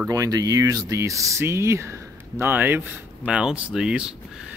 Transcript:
We're going to use the Cnive mounts, these.